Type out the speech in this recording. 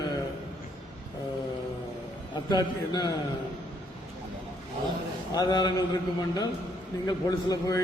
அத்தாட்சி என்ன ஆதாரங்கள் இருக்கும் என்றால் நீங்கள் போலீஸில் போய்.